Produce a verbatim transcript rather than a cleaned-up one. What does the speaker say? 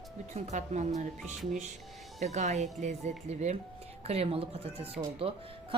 Bütün katmanları pişmiş ve gayet lezzetli bir kremalı patates oldu.